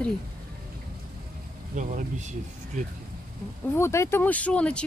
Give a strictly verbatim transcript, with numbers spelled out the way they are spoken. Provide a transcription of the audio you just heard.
Да, воробьи сидят в клетке. Вот, а это мышоночек.